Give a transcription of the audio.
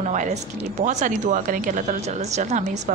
Virus के लिए बहुत सारी दुआ करें कि अल्लाह ताला जल्द से जल्द हमें इस।